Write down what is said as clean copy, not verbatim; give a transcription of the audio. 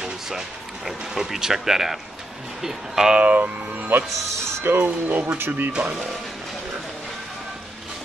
So I hope you check that out. Let's go over to the vinyl.